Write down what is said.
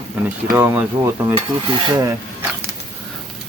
અને શીરામાં જુઓ તમે શું શું છે.